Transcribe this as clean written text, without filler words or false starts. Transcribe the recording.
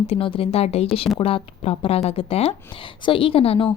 ತಿನ್ನೋದ್ರಿಂದ ಡೈಜೆಷನ್ ಕೂಡ ಪ್ರಾಪರಾಗುತ್ತೆ. ಸೊ ಈಗ ನಾನು